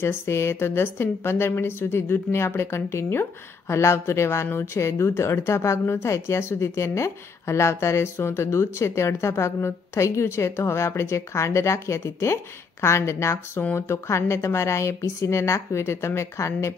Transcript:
જશે. તો 10થી 15 મિનિટ સુધી દૂધને આપણે કન્ટિન્યુ હલાવતું રહેવાનું છે. દૂધ અડધા ભાગનું થાય ત્યાં સુધી તેને હલાવતા રહેશું. તો દૂધ છે તે અડધા ભાગનું થઈ ગયું છે. તો હવે આપણે જે ખાંડ રાખી હતી તે ખાંડ નાખશું. તો ખાંડને તમારે અહીંયા પીસીને નાખવી હોય તો તમે ખાંડને